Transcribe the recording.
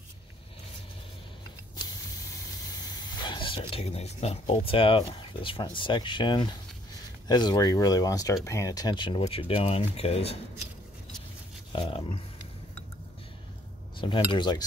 Start taking these nut bolts out for this front section. This is where you really want to start paying attention to what you're doing, because sometimes there's like